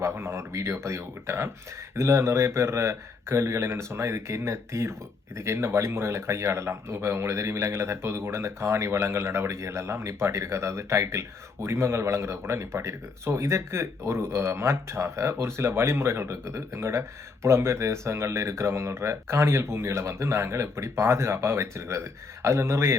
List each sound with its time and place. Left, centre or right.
0.0 s speech: right